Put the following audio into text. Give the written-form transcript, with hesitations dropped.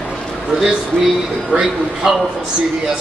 For this, we, the great and powerful CVS.